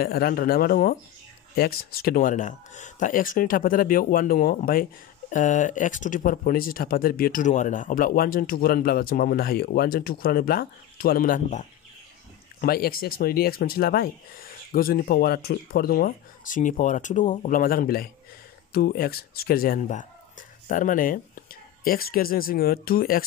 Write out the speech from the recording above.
रानग्राना मा दङ? X square दं आरोना। दा एक्स स्कुवेरनि थाफादेरा बेयाव 1 दङ, ओमफ्राय x to the power 4नि जि थाफादेर बेयो 2 दं आरोना। अब्ला 1जों 2खौ रानब्ला जों मा मोननो हायो? 1जों 2खौ रानोब्ला 2आनो मोना होनबा। ओमफ्राय एक्स एक्स मोननैनि एक्स मोनसे लाबाय, गोजौनि पावारा 2 4 दङ, सिंनि पावारा 2 दङ, अब्ला मा जागोन बेलाय? 2x square जाया होनबा। थारमाने एक्स स्कुवेरजों जोङो 2x।